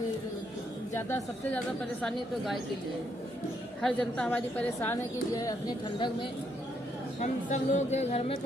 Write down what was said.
ज़्यादा सबसे ज़्यादा परेशानी तो गाय के लिए है। हर जनता हमारी परेशान है कि ये अपनी ठंडक में हम सब लोग घर में।